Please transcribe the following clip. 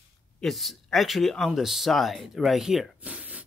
It's actually on the side right here.